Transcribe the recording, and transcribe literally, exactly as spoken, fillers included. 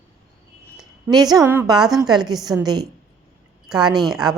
నిజం బాధను కలిగిస్తుంది, కానీ.